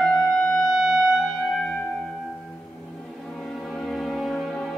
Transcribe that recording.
(no speech)